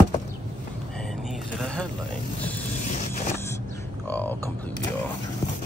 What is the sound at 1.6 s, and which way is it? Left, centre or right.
Speech, centre.